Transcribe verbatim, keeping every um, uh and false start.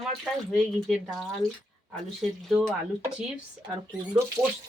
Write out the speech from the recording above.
আমার প্রায় হয়ে গেছে ডাল, আলু সেদ্ধ, আলুর চিপস আর কুমড়ো পোস্ত।